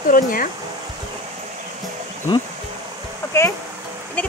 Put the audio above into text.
Turunnya. Oke. Ini.